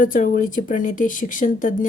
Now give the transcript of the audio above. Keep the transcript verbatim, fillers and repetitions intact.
चळवळीचे प्रणेते, शिक्षणतज्ज्ञ.